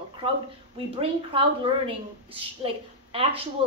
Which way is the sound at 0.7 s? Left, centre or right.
Centre.